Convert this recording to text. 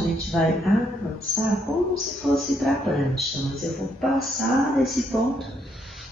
A gente vai avançar como se fosse para a prancha, mas eu vou passar desse ponto.